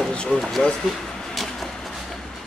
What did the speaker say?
نرجعوه لبلاصتو.